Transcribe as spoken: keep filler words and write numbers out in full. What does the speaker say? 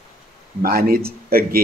Manage again.